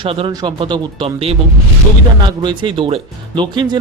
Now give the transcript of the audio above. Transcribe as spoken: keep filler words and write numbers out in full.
সাধারণ সম্পাদক উত্তম দে এবং সবিতা নাগ রয়েছে এই দৌড়ে। দক্ষিণ জেলা।